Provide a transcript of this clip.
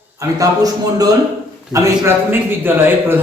আমি তাপস মণ্ডল, আমি প্রাথমিক বিদ্যালয়ে প্রধান।